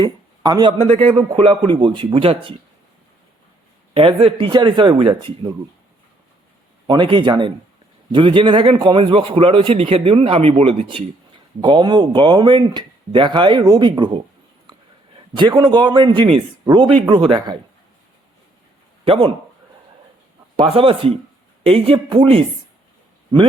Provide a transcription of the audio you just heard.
আমি আপনাদেরকে একদম খোলাখুলি বলছি, বুঝাচ্ছি, as a teacher হিসাবে বুঝাচ্ছি। ধরুন অনেকেই জানেন, যদি জেনে থাকেন কমেন্টস বক্স খোলা রয়েছে, লিখে দিন, আমি বলে দিচ্ছি। গভর্নমেন্ট দেখায় রবি গ্রহ, যে কোনো গভর্নমেন্ট জিনিস রবি গ্রহ দেখায়, কেমন? পাশাপাশি এই যে পুলিশ।